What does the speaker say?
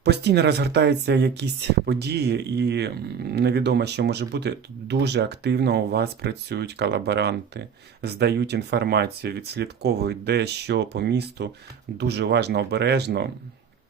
Постійно розгортаються якісь події, і невідомо, що може бути. Тут дуже активно у вас працюють колаборанти, здають інформацію, відслідковують, де що по місту, дуже уважно, обережно.